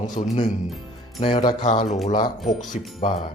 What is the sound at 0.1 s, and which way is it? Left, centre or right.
Speech, left.